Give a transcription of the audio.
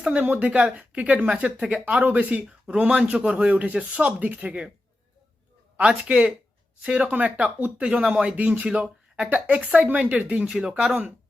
পাকিস্তানের মধ্যেকার ক্রিকেট ম্যাচের থেকে আরও বেশি রোমাঞ্চকর হয়ে উঠেছে সব দিক থেকে। আজকে সেই রকম একটা উত্তেজনাময় দিন ছিল, একটা এক্সাইটমেন্টের দিন ছিল, কারণ